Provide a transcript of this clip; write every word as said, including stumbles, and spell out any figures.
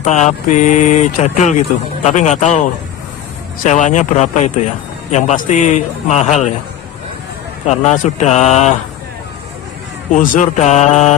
Api jadul gitu, tapi nggak tahu sewanya berapa itu ya. Yang pasti mahal ya, karena sudah uzur dan.